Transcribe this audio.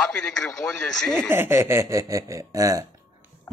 దగ్గరికి ఫోన్ చేసి.